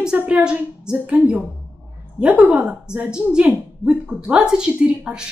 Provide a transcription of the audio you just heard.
За пряжей, за тканьем. Я, бывало, за один день вытку 24 аршина.